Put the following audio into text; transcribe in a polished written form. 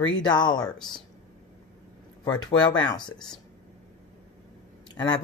$3 for 12 ounces. And I've